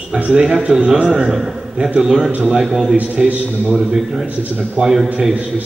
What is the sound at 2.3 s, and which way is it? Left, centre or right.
Speech, right.